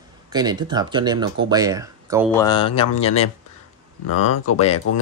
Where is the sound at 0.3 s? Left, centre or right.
Centre.